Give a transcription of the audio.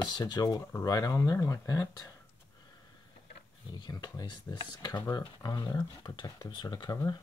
Sigil right on there like that. You can place this cover on there, protective sort of cover.